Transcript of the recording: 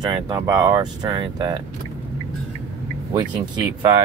Strength, not by our strength, that we can keep fighting.